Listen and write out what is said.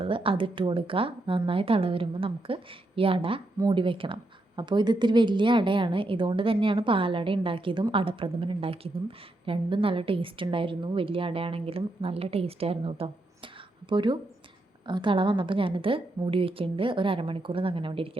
അതിട്ട് കൊടുക്കുക. നന്നായി തള വരുമ്പോൾ നമുക്ക് ഈ അട മൂടി വെക്കണം. അപ്പോൾ ഇത് ഇത്തിരി വലിയ അടയാണ്. ഇതുകൊണ്ട് തന്നെയാണ് പാലട ഉണ്ടാക്കിയതും അടപ്രഥമൻ ഉണ്ടാക്കിയതും. രണ്ടും നല്ല ടേസ്റ്റ് ഉണ്ടായിരുന്നു. വലിയ അടയാണെങ്കിലും നല്ല ടേസ്റ്റായിരുന്നു കേട്ടോ. അപ്പോൾ ഒരു തള വന്നപ്പോൾ ഞാനത് മൂടി വെക്കുന്നുണ്ട്. ഒരു അരമണിക്കൂർ അങ്ങനെ അവിടെ ഇരിക്കും.